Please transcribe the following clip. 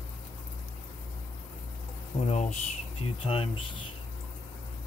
Who knows, a few times.